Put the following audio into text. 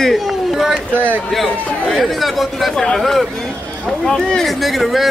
Right? Tag. Yo, niggas gotta go through that shit in the hood, B. Niggas making the red.